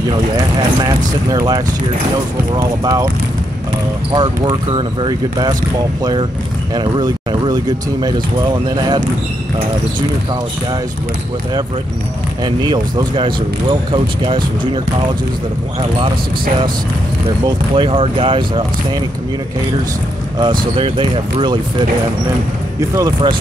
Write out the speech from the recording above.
You know, you had Matt sitting there last year. He knows what we're all about. A hard worker and a very good basketball player, and a really good teammate as well. And then adding the junior college guys with Everett and Niels. Those guys are well-coached guys from junior colleges that have had a lot of success. They're both play hard guys. They're outstanding communicators. So they have really fit in. And then you throw the